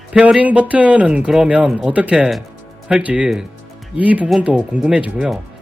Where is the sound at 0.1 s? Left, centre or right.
Right.